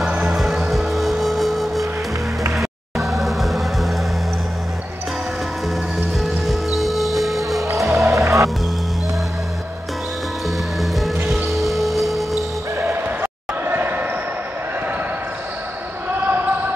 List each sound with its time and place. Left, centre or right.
0.0 s music: centre
6.2 s music: centre
7.9 s music: right
10.8 s music: centre
12.7 s music: right
13.2 s basketball bounce: right
16.1 s basketball bounce: right